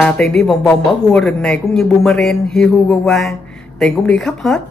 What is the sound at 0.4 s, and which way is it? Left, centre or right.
Speech, centre.